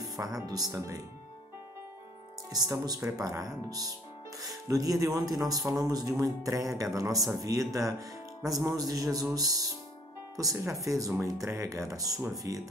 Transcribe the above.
Ceifados também. Estamos preparados? No dia de ontem nós falamos de uma entrega da nossa vida nas mãos de Jesus. Você já fez uma entrega da sua vida?